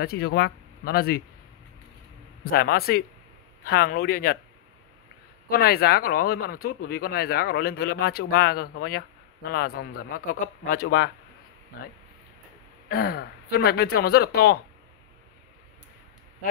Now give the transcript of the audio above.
Giá trị cho các bác. Nó là gì? Giải mã xịn, hàng nội địa Nhật. Con này giá của nó hơi mặn một chút, bởi vì con này giá của nó lên tới là 3,3 triệu cơ các bác nhá. Nó là dòng giải mã cao cấp 3,3 triệu. Đấy. Phân mạch bên trong nó rất là to. Đây.